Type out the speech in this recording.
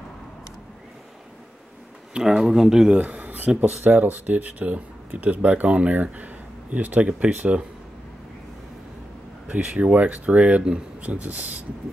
Alright, we're going to do the simple saddle stitch to get this back on there. You just take a piece of your wax thread, and since it's